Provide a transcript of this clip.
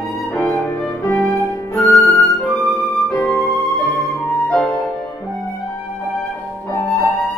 (no speech)